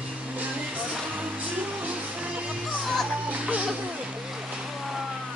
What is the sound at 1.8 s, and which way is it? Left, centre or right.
Music, right.